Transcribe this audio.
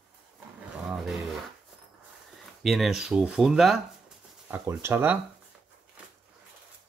Viene en su funda acolchada.